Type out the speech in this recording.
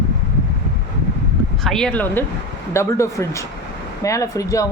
ஹையரில் வந்து double door fridge, மேலே ஃப்ரிட்ஜாகவும்.